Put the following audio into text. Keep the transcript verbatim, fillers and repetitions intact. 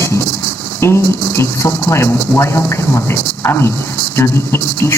এই এক্স অক্ষ এবং ওয়াই অক্ষের মধ্যে আমি যদি একটি।